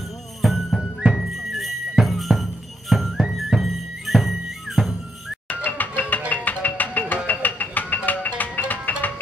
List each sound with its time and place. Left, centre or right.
0.4 s music: centre
5.5 s music: left